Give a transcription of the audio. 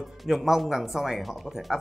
Nhưng mong rằng sau này họ có thể áp.